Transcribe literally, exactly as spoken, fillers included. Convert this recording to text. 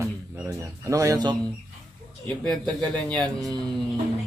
Meron yan. Ano nga yan, Sok? Yung, yung pinagtanggalan niyan,